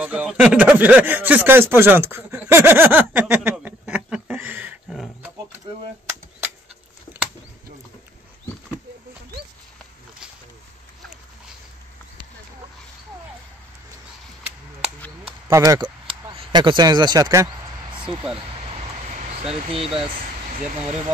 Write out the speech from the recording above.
Dobrze, wszystko jest w porządku. Kapoki były. Paweł, jak oceniasz zasiadkę? Super. 4 dni z jedną rybą.